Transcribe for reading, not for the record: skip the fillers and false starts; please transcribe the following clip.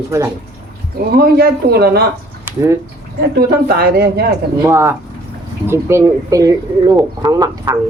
ผู้ใด โอ้ย ยายตู้แล้วเนาะ ยายตู้ท่านตายเด้ ยายกัน บ่ สิเป็นลูกของบักถัง